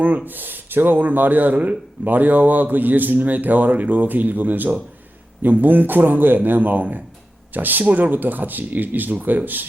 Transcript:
제가 오늘 마리아와 그 예수님의 대화를 이렇게 읽으면서 뭉클한 거예요, 내 마음에. 자, 15절부터 같이 읽을까요?